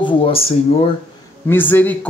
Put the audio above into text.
Ó Senhor, misericórdia.